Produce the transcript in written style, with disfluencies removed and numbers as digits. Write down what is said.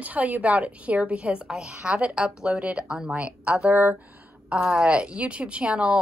Tell you about it here because I have it uploaded on my other YouTube channel.